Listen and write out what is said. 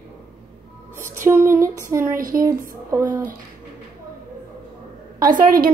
It's 2 minutes and right here it's oily. I started getting.